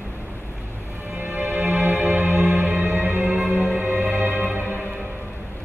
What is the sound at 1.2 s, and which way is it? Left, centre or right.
Music, right.